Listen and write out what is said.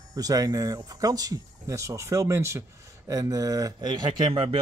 We zijn op vakantie, net zoals veel mensen. En herkenbaar.